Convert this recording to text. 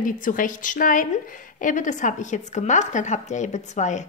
Die zurechtschneiden. Eben, das habe ich jetzt gemacht. Dann habt ihr eben zwei.